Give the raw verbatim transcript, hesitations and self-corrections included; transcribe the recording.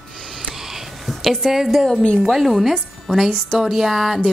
Este es De domingo a lunes, una historia de